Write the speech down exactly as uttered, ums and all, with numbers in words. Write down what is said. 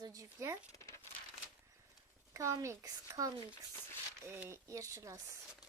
Dziwnie. Komiks, komiks. Yy, jeszcze raz.